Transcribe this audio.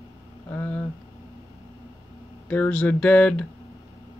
There's a dead.